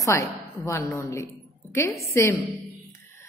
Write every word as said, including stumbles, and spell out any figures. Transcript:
Five, one only. Okay, same.